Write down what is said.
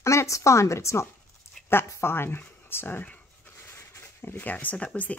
I mean, it's fine, but it's not that fine. So there we go. So that was the